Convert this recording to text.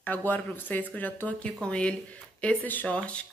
Agora pra vocês, que eu já tô aqui com ele, esse short.